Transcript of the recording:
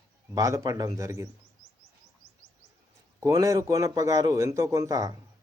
బాధపడడం జరిగింది. కోనేరు కోనప్ప గారు ఎంతో కొంత.